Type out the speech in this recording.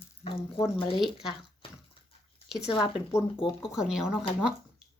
นมข้นมะลิค่ะ คิดซะว่าเป็นป่นกบกับข้าวเหนียวเนาะค่ะเนาะ